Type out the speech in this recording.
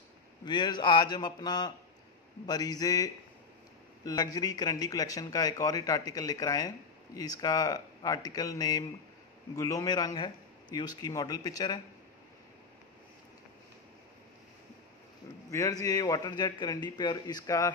Viewers, आज हम अपना बरीज़े लग्जरी करंडी कलेक्शन का एक और हिट आर्टिकल लेकर आए हैं। इसका आर्टिकल नेम गुलों में रंग है, ये उसकी मॉडल पिक्चर है। व्यूअर्स, ये वाटर जेट करंडी पे और इसका